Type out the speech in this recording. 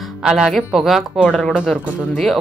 అలాగే పొగాకు పౌడర్ కూడా దొరుకుతుంది.